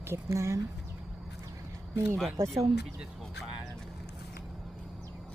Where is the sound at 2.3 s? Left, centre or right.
Right.